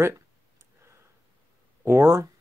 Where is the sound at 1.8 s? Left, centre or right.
Right.